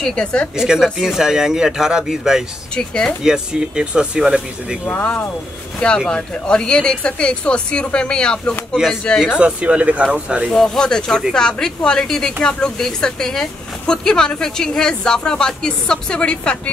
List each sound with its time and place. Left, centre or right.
0.0 s speech: centre
0.6 s speech: centre
2.7 s speech: centre
3.3 s speech: centre
4.8 s speech: left
5.8 s speech: centre
8.8 s speech: centre
10.5 s speech: centre